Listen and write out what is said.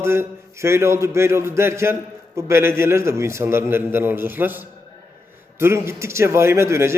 Şöyle oldu, böyle oldu derken bu belediyeleri de bu insanların elinden alacaklar. Durum gittikçe vahime dönecek.